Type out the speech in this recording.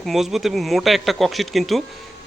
মজবুত এবং মোটা একটা ককশিট কিন্তু।